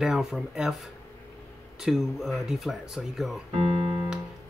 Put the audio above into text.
Down from F to D flat. So you go.